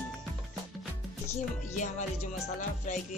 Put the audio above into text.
देखिए ये हमारे जो मसाला फ्राई।